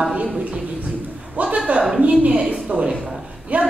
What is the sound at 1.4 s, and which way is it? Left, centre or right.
Speech, right.